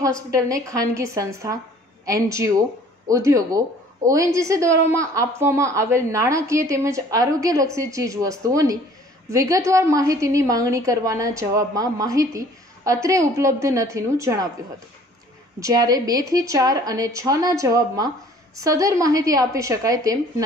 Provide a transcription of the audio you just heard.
હોસ્પિટલને ખાનગી સંસ્થા, એનજીઓ, ઉદ્યોગો, ઓએનજીસી દ્વારા આપવામાં આવેલ નાણાકીય તેમજ આરોગ્યલક્ષી ચીજવસ્તુઓની વિગતવાર માહિતીની માંગણી કરવાના જવાબમાં માહિતી અત્રે ઉપલબ્ધ નથીનું જણાવ્યું હતું. જ્યારે 2થી 4 અને 6ના જવાબમાં સદર માહિતી આપી શકાય તેમ.